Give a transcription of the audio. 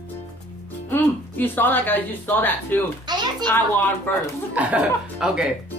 You saw that, guys. You saw that too. I won first. Okay.